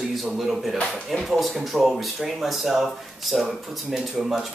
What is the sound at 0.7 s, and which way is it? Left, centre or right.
Speech, left.